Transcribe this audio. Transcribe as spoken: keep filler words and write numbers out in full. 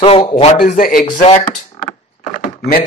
So what is the exact method?